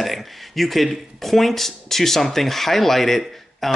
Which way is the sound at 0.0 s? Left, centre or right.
Centre.